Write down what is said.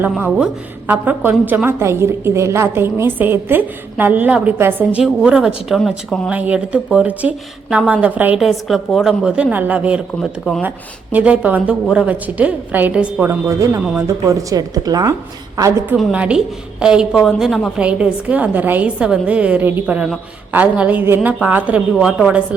மாவு, அப்புறம் கொஞ்சமாக தயிர், இது எல்லாத்தையுமே சேர்த்து நல்லா அப்படி பிசைஞ்சு ஊற வச்சிட்டோம்னு வச்சுக்கோங்களேன். எடுத்து பொரித்து நம்ம அந்த ஃப்ரைட் ரைஸ்க்குள்ளே போடும்போது நல்லாவே இருக்கும் பார்த்துக்கோங்க. இதை இப்போ வந்து ஊற வச்சுட்டு ஃப்ரைட் ரைஸ் போடும்போது நம்ம வந்து பொரித்து எடுத்துக்கலாம். அதுக்கு முன்னாடி இப்போ வந்து நம்ம ஃப்ரைட் ரைஸ்க்கு அந்த ரைஸை வந்து ரெடி பண்ணணும். அதனால இது என்ன பாத்திரம் எப்படி ஓட்ட உடசல்.